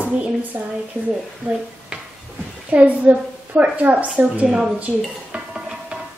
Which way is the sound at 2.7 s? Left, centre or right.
Right.